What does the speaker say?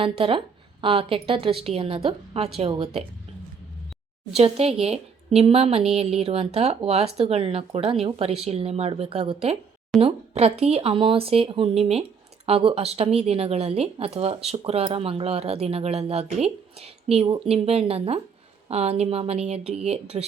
ನಂತರ ಆ ಕೆಟ್ಟ ದೃಷ್ಟಿ ಅನ್ನೋದು ಆಚೆ ಹೋಗುತ್ತೆ. ಜೊತೆಗೆ ನಿಮ್ಮ ಮನೆಯಲ್ಲಿರುವಂಥ ವಾಸ್ತುಗಳನ್ನ ಕೂಡ ನೀವು ಪರಿಶೀಲನೆ ಮಾಡಬೇಕಾಗುತ್ತೆ. ಇನ್ನು ಪ್ರತಿ ಅಮಾವಾಸ್ಯೆ, ಹುಣ್ಣಿಮೆ ಹಾಗೂ ಅಷ್ಟಮಿ ದಿನಗಳಲ್ಲಿ ಅಥವಾ ಶುಕ್ರವಾರ, ಮಂಗಳವಾರ ದಿನಗಳಲ್ಲಾಗಲಿ ನೀವು ನಿಂಬೆಹಣ್ಣನ್ನು ನಿಮ್ಮ ಮನೆಯ ದೃಷ್ಟಿ.